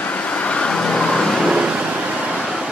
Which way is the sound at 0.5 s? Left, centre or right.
Left.